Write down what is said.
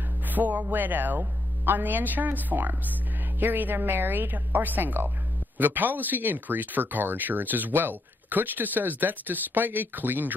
For widow on the insurance forms. You're either married or single. The policy increased for car insurance as well. Kuchta says that's despite a clean